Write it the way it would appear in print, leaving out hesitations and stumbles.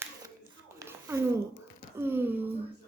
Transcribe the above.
А ну.